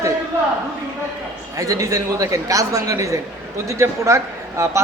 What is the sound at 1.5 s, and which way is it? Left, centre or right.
A woman's voice, right.